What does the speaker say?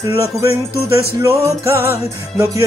La juventud es loca, no quiere.